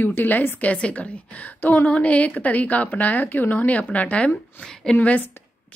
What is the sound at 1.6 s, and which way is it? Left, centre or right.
Speech, left.